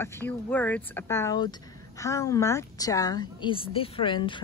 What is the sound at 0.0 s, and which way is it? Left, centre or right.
Speech, centre.